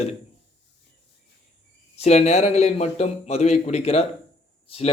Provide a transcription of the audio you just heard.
சில நேரங்களில் மட்டும் மதுவை குடிக்கிறார். சில.